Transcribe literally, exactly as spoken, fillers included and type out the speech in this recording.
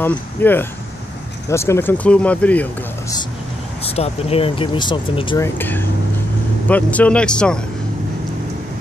Um, yeah, that's gonna conclude my video, guys. Stop in here and get me something to drink. But until next time.